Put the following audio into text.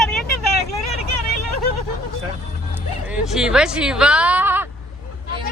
അറിയട്ടെ, ബാംഗ്ലൂർ എനിക്ക് അറിയില്ല. ശിവ ശിവ.